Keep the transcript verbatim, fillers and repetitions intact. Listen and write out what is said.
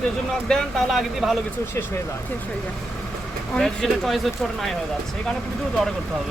জন্য নক দেন, তাহলে আগে দিয়ে ভালো কিছু শেষ হয়ে যায়। শেষ হয়ে যায়। অনেক যেটা চয়েস হচ্ছে ওটা নাই হয়ে যাচ্ছে, এই কারণে খুবই দ্রুত অর্ডার করতে হবে।